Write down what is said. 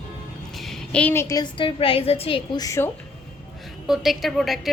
এই নেকলেসটার প্রাইস আছে 2100। প্রত্যেকটা প্রোডাক্টের।